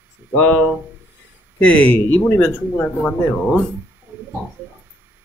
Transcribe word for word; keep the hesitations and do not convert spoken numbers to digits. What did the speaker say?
그러니까 오케이, 이 분이면 충분할 것 같네요. 이 분 남았어요?